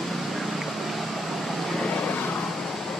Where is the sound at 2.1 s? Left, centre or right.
Left.